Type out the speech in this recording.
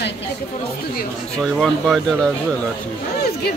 Take it for the studio. So you want to buy that as well, I think. No, it's give.